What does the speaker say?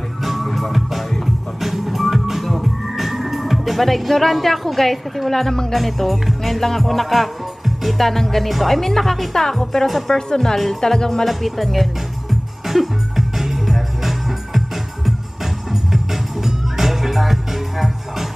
Diba na ignorante ako, guys, kasi wala namang ganito. Ngayon lang ako nakakita ng ganito. I mean, nakakita ako pero sa personal, talagang malapitan ngayon.